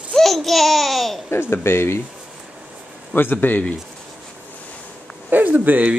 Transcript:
There's the baby. Where's the baby? There's the baby.